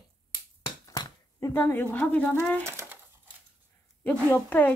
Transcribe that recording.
일단은 이거 하기 전에 여기 옆에.